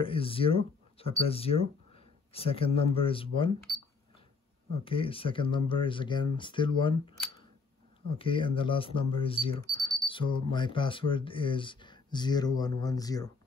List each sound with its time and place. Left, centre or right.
0.0 s speech: centre
4.8 s speech: centre